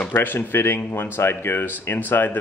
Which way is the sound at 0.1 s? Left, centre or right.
Left.